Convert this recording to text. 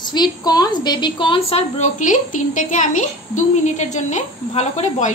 Sweet corns, baby corns আর broccoli তিনটেকে আমি 2 মিনিটের জন্য ভালো করে বয়েল।